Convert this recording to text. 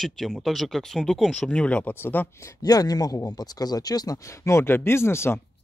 Тему, так же как с фундуком, чтобы не вляпаться, да. Я не могу вам подсказать, честно, но для бизнеса.